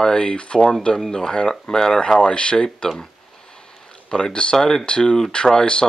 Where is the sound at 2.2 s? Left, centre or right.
Left.